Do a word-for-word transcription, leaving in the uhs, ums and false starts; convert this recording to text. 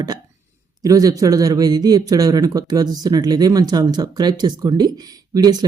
ఈరోజు ఎపిసోడ్ జరగబోయేది ఇది. ఎపిసోడ్ ఎవరైనా కొత్తగా చూస్తున్నట్లయితే మన ఛానల్ సబ్స్క్రైబ్ చేసుకోండి. వీడియోస్.